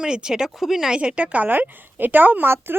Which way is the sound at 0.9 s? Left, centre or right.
Centre.